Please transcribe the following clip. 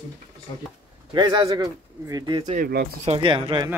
Guys, आजको video चाहिँ, vlog चाहिँ सक्यो हाम्रो, होइन।